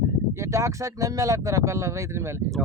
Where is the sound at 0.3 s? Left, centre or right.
Right.